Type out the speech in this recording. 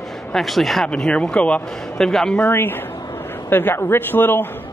Actually happened here. We'll go up. They've got Murray. They've got Rich Little.